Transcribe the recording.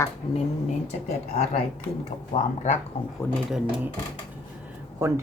กเน้นๆจะเกิดอะไรขึ้นกับความรักของคุณในเดือนนี้ คน